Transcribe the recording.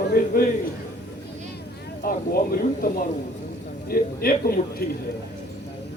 રમેશભાઈ, આ ગોમ રહ્યું ને તમારું, એ એક મુઠ્ઠી છે.